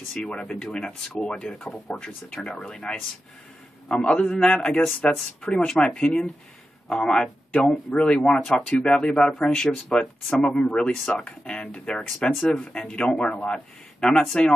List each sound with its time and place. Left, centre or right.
0.1 s speech: centre
9.7 s speech: centre